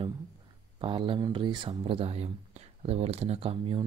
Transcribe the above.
Parliamentary സമ്പ്രദായം, അതുപോലെ തന്നെ.